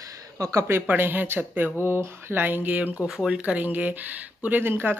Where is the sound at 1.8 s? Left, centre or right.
Right.